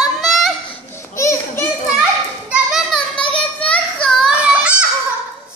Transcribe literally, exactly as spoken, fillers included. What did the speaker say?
मैं इसके साथ जब मैं मम्मा के साथ सो रही।